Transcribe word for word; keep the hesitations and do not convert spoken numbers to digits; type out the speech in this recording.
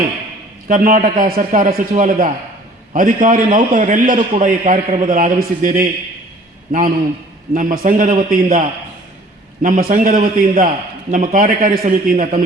ಕರ್ನಾಟಕ ಸರ್ಕಾರ ಸಚಿವಾಲಯದ ಅಧಿಕಾರಿ ನೌಕರರೆಲ್ಲರೂ ಕೂಡ ಈ ಕಾರ್ಯಕ್ರಮದಲ್ಲಿ ಆಗಮಿಸಿದ್ದೀರಿ. ನಾನು ನಮ್ಮ ಸಂಘದ ವತಿಯಿಂದ ನಮ್ಮ ಸಂಘದ ವತಿಯಿಂದ ನಮ್ಮ ಕಾರ್ಯಕಾರಿ ಸಮಿತಿಯಿಂದ ತಮಗೆ.